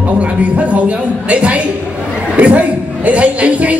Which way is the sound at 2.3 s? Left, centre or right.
Right.